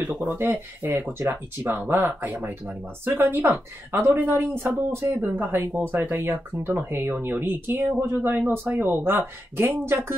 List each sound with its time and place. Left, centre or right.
0.4 s speech: right